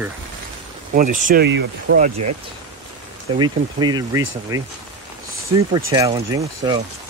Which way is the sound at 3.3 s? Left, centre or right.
Centre.